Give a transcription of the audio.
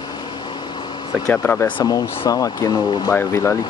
Isso aqui é a Travessa Monção, aqui no bairro Vila.